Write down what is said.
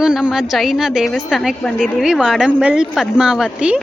ನಮ್ಮ ಜೈನ ದೇವಸ್ಥಾನಕ್ಕೆ ಬಂದಿದ್ದೀವಿ, ವಾಡಂಬಲ್ ಪದ್ಮಾವತಿ.